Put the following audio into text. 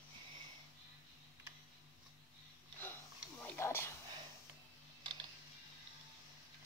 Oh my god.